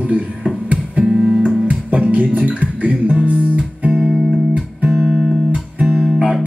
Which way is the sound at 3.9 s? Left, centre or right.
Centre.